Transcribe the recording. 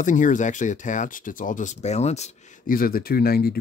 Nothing here is actually attached. It's all just balanced. These are the two 90